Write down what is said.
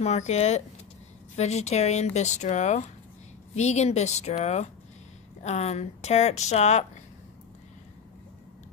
Market, Vegetarian Bistro, Vegan Bistro, Tarot Shop.